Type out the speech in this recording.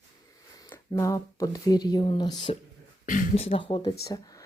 На подвір'ї у нас знаходиться.